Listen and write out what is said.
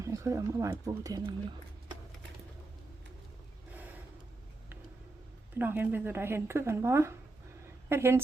เคยเอามาไหว้ปู่เทื่อหนึ่งอยู่ พี่น้องเห็นเป็นตัวใด เห็นคือกันบ่ แอดเห็น